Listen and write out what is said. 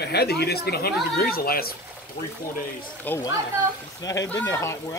I had the heat. It's been 100 degrees the last 3-4 days. Oh, wow. It's not been that hot where